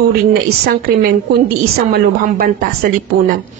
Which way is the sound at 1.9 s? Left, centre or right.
Right.